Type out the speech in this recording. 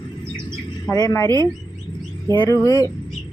அதே மாதிரி எருவு.